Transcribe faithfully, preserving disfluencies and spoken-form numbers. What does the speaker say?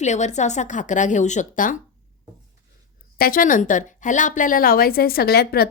फ्लेवरचा असा खाकरा घेऊ शकता. त्याच्यानंतर ह्याला आपल्याला लावायचं आहे सगळ्यात प्रथम.